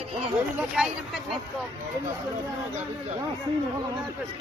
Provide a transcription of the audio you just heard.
جايين بخدمتكم.